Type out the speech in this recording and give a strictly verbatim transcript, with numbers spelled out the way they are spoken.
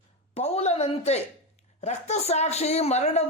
ಪೌಲನಂತೆ ರಕ್ತಸಾಕ್ಷಿ ಮರಣ.